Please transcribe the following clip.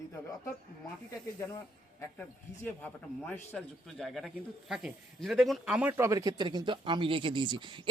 দিতে হবে, অর্থাৎ মাটিটাকে যেন একটা ভিজে ভাব, একটা ময়েশ্চারযুক্ত জায়গাটা কিন্তু থাকে, যেটা দেখুন আমার টবের ক্ষেত্রে কিন্তু আমি রেখে দিয়েছি।